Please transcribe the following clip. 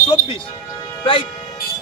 24, প্রায়।